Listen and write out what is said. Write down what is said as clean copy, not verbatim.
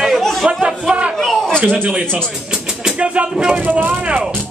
What the fuck? This goes out to Elliot Sussman. It goes out to Billy Milano.